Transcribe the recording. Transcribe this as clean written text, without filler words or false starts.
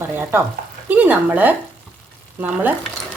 പറയാം കേട്ടോ. ഇനി നമ്മൾ